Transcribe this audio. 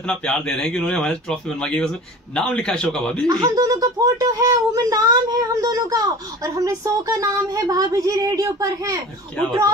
इतना प्यार दे रहे हैं कि उन्होंने हमारे ट्रॉफी बनवा के उसमें नाम लिखा है शो का। भाभी जी हम दोनों का फोटो है, वो में नाम है हम दोनों का, और हमने शो का नाम है भाभी जी रेडियो पर है। वो।